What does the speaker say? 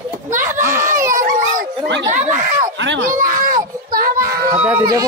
Hati-hati dia.